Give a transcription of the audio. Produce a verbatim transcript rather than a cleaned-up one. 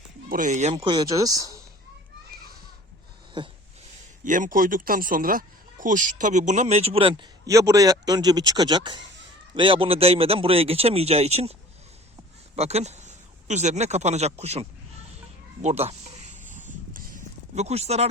Buraya yem koyacağız. Yem koyduktan sonra kuş tabi buna mecburen ya buraya önce bir çıkacak veya buna değmeden buraya geçemeyeceği için bakın üzerine kapanacak kuşun burada. Ve kuş zarar